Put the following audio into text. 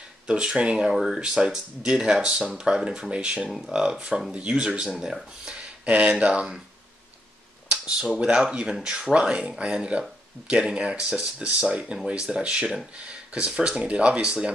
Those training hour sites did have some private information from the users in there. And so without even trying, I ended up getting access to this site in ways that I shouldn't. Because the first thing I did, obviously,